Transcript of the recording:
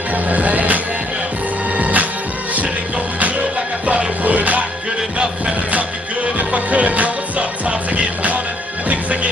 Shit ain't going good like I thought it would. Not good enough, man, I'm talking good if I could. Girl, what's up? Times are getting harder and things are getting.